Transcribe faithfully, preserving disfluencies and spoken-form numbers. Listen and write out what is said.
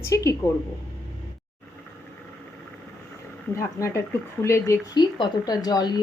কি করব। ঢাকনাটা একটু খুলে দেখি কতটা জল।